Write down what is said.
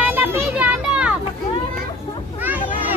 Handap, handap.